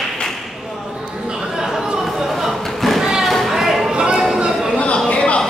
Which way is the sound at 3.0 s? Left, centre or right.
Centre.